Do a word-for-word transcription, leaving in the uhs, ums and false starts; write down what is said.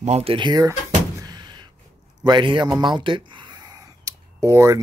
Mount it here. Right here, I'm gonna mount it. Or in